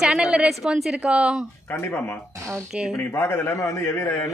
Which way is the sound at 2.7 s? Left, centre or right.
Centre.